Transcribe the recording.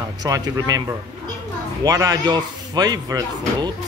Try to remember. What are your favorite food?